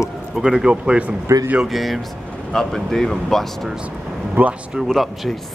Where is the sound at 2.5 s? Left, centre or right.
Centre.